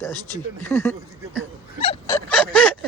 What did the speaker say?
আসছি।